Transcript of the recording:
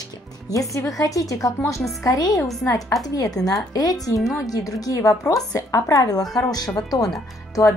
Если вы хотите как можно скорее узнать ответы на эти и многие другие вопросы о правилах хорошего тона, то